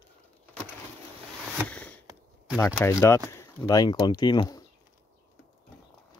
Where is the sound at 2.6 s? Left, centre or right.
Centre.